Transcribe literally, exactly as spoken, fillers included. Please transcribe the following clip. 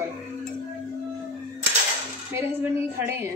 मेरे हस्बैंड ही खड़े हैं।